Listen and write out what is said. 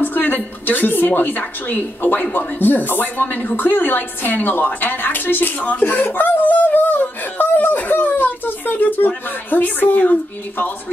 Clear that Dirty Hippie is actually a white woman. Yes. A white woman who clearly likes tanning a lot. And actually she was on one of I love her. I love her. I have to say this. One of my favorite accounts, Beauty Falls,